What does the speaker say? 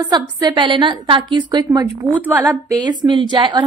सबसे पहले ना, ताकि इसको एक मजबूत वाला बेस मिल जाए और।